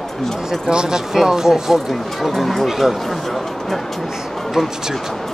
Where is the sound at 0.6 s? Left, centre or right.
Right.